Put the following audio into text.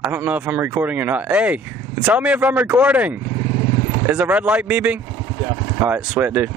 I don't know if I'm recording or not. Hey, tell me if I'm recording. Is the red light beeping? Yeah. All right, sweet, dude.